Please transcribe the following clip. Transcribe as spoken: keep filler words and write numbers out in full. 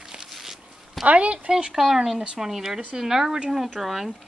I didn't finish coloring in this one either. This is another original drawing.